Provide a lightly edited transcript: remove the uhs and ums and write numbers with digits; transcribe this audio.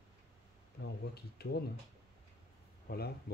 Là, on voit qu'il tourne. Voilà.